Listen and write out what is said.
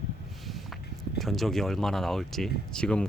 견적이 얼마나 나올지. 지금.